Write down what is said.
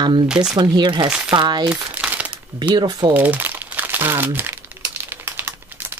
This one here has 5 beautiful